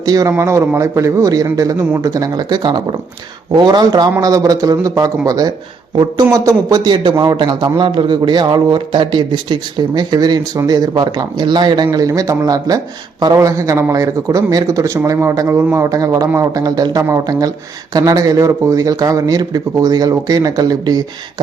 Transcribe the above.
தீவிரமான ஒரு மழைப்பொழிவு ஒரு 2லிருந்து 3 தினங்களுக்கு காணப்படும். ஓவரால் ராமநாதபுரத்திலிருந்து பார்க்கும்போது ஒட்டுமொத்த 38 மாவட்டங்கள் தமிழ்நாட்டில் இருக்கக்கூடிய ஆல் ஓவர் 38 டிஸ்ட்ரிக்ஸ்லையுமே ஹெவி ரெயின்ஸ் வந்து எதிர்பார்க்கலாம். எல்லா இடங்களிலுமே தமிழ்நாட்டில் பரவலாக கனமழை இருக்கக்கூடும். மேற்கு தொடர்ச்சி மலை மாவட்டங்கள், உள் மாவட்டங்கள், வட மாவட்டங்கள், டெல்டா மாவட்டங்கள், கர்நாடக எல்லையோர பகுதிகள், காவிரி நீர்பிடிப்பு பகுதிகள், ஒகேனக்கல் இப்படி.